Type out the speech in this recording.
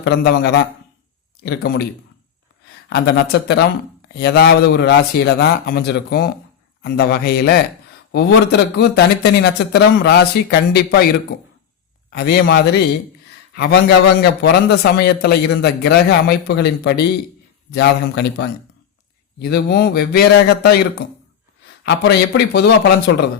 பிறந்தவங்க தான் இருக்க முடியும். அந்த நட்சத்திரம் ஏதாவது ஒரு ராசியில் தான் அமைஞ்சிருக்கும். அந்த வகையில் ஒவ்வொருத்தருக்கும் தனித்தனி நட்சத்திரம் ராசி கண்டிப்பாக இருக்கும். அதே மாதிரி அவங்க அவங்க பிறந்த சமயத்தில் இருந்த கிரக அமைப்புகளின்படி ஜாதகம் கணிப்பாங்க. இதுவும் வெவ்வேறாகத்தான் இருக்கும். அப்புறம் எப்படி பொதுவாக பலன் சொல்கிறது?